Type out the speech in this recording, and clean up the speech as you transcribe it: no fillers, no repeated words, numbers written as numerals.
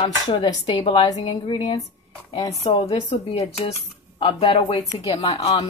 I'm sure they're stabilizing ingredients. And so this would be just a better way to get my almond.